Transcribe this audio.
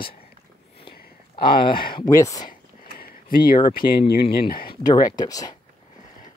With the European Union directives.